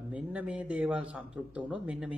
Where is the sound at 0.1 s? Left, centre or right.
Centre.